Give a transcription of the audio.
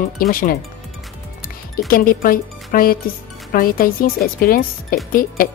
emotional. It can be prioritizing experience,